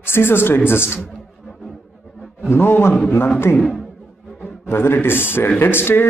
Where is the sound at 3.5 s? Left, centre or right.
Left.